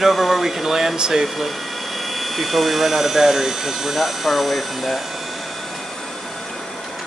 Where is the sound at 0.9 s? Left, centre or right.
Centre.